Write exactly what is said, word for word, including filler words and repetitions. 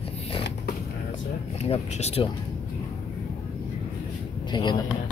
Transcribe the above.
Alright, that's it. Yep, just two. Can't get Oh, yeah.